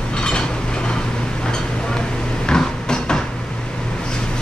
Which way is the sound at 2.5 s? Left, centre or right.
Centre.